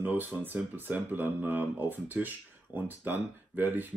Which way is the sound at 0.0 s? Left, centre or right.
Right.